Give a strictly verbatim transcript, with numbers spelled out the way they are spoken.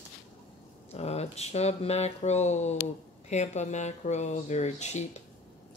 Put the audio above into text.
Uh, chub mackerel, pampa mackerel, very cheap.